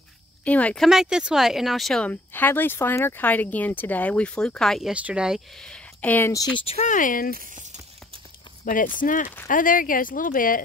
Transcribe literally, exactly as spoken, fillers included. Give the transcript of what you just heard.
Anyway, come back this way and I'll show them. Hadley's flying her kite again today. We flew kite yesterday, and she's trying, but it's not. Oh, there it goes a little bit.